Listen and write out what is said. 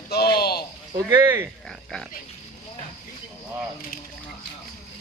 Oke. Kakak.